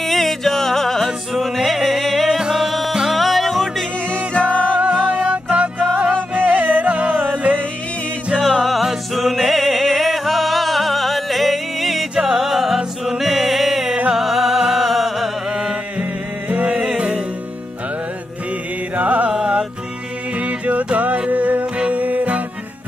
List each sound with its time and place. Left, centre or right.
0.0 s music: centre
2.2 s music: centre
4.1 s music: right
5.5 s music: right
8.4 s music: centre
15.5 s a sound: centre
16.0 s music: right
18.9 s music: right
20.3 s music: right